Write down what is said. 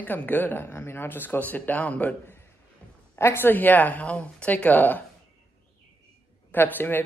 Think I'm good. I mean, I'll just go sit down, but actually, yeah, I'll take a Pepsi maybe.